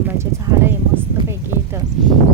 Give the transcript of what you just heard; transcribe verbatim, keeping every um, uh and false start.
आंब्याचे झाड आहे मस्तपैकी इथं.